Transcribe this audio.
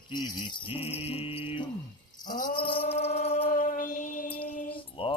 Віків. Амінь. Слава.